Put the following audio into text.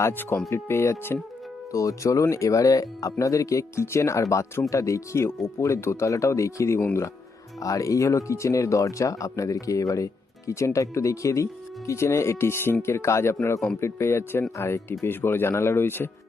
কাজ কমপ্লিট পেয়ে যাচ্ছেন। তো চলুন এবারে আপনাদেরকে কিচেন আর বাথরুমটা দেখিয়ে ওপরে দোতলাটাও দেখিয়ে দিই বন্ধুরা। আর এই হলো কিচেনের দরজা, আপনাদেরকে এবারে কিচেনটা একটু দেখিয়ে দিই। কিচেনে এটি সিঙ্কের কাজ আপনারা কমপ্লিট পেয়ে যাচ্ছেন, আর একটি বেশ বড় জানালা রয়েছে।